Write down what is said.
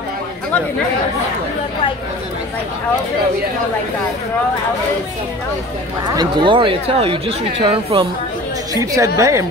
I love your necklace. You look like Elvis, you know, like a girl Elvis, you know? Wow. And Gloria, tell you just returned from Sheepshead Bay and